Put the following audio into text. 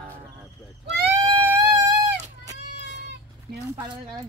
Mira un palo de.